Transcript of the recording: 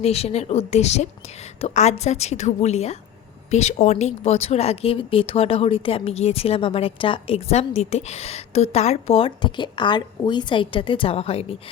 ডেস্টিনেশনের উদ্দেশ্যে। তো আজ যাচ্ছি ধুবুলিয়া। বেশ অনেক বছর আগে বেথুয়াডহরিতে আমি গিয়েছিলাম আমার একটা এক্সাম দিতে। তো তারপর থেকে আর ওই সাইডটাতে যাওয়া হয়নি।